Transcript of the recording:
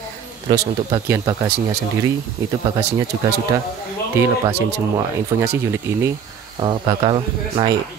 Terus untuk bagian bagasinya sendiri, itu bagasinya juga sudah dilepasin semua. Infonya sih unit ini bakal naik.